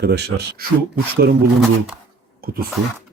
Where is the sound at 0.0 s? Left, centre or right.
Right.